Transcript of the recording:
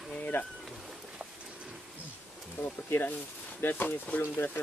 Ini dak. Kalau perkiraan biasanya sebelum.